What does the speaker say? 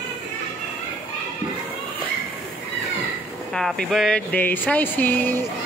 Happy birthday, Saisi!